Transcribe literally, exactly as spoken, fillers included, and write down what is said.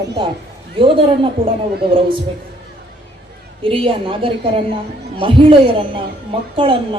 ಅಂತ ಯೋಧರನ್ನ ಕೂಡ ನಾವು ಗೌರವಿಸಬೇಕು. ಹಿರಿಯ ನಾಗರಿಕರನ್ನ, ಮಹಿಳೆಯರನ್ನ, ಮಕ್ಕಳನ್ನ.